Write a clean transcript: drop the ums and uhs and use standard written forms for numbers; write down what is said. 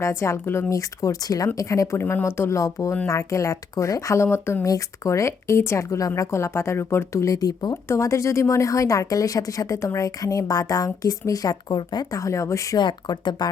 চালগুলো মিক্সড করছিলাম। এখানে পরিমাণ মতো লবণ, নারকেল অ্যাড করে ভালো মতো মিক্সড করে এই চালগুলো আমরা কলা পাতার উপর তুলে দিব। তোমাদের যদি মনে হয় নারকেলের সাথে সাথে তোমরা এখানে বাদাম, কিশমিশ অ্যাড করবে, তাহলে অবশ্যই অ্যাড করতে পারো।